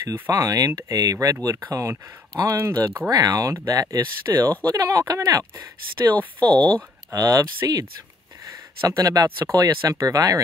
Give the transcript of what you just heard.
To find a redwood cone on the ground that is still, look at them all coming out, still full of seeds. Something about Sequoia sempervirens.